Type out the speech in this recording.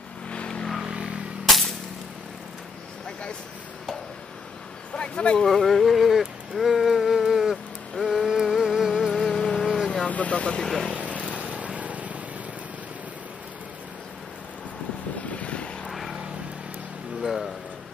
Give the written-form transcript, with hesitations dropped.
Strike guys. Strike, strike. Nyangkut apa tidak? Lah.